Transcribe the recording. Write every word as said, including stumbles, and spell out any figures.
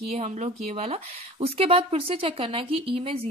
किए हम लोग ये वाला। उसके बाद फिर से चेक करना है कि ई में।